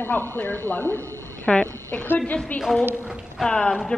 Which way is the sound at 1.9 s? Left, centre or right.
Left.